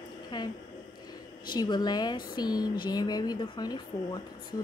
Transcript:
Okay. She was last seen January the 24th,